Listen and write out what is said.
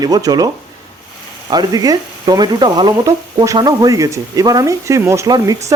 নেব, চলো। আর এদিকে টমেটোটা ভালো মতো কষানো হয়ে গেছে। এবার আমি সেই মশলার মিক্সার।